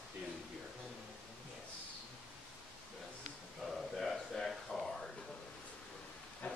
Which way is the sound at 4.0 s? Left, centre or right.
Centre.